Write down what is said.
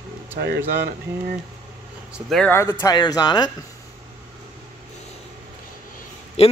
Tires on it here. So there are the tires on it. In